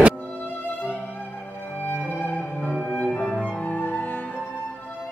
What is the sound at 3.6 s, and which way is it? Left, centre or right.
Music, left.